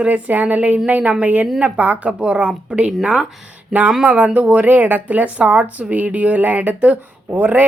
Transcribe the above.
சுரேஷ் சேனலில் இன்னைக்கு நம்ம என்ன பார்க்க போகிறோம் அப்படின்னா, நம்ம வந்து ஒரே இடத்துல ஷார்ட்ஸ் வீடியோ எல்லாம் எடுத்து ஒரே